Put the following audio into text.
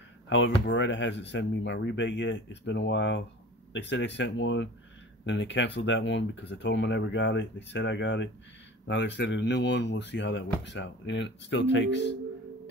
However, Beretta hasn't sent me my rebate yet. It's been a while. They said they sent one, then they canceled that one because I told them I never got it. They said I got it. Now they're sending a new one. We'll see how that works out. And it still takes